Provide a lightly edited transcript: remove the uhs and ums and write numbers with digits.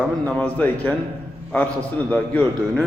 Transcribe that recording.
Namazdayken arkasını da gördüğünü.